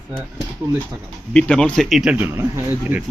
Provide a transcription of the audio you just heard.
140 টাকা। বিটটা বলছে এটার জন্য না? হ্যাঁ।